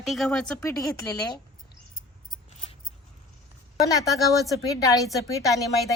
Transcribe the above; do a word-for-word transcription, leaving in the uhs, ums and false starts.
गव्हाचं पीठ घेतलेले. पण आता गव्हाचं पीठ, डाळीचं पीठ आणि मैदा.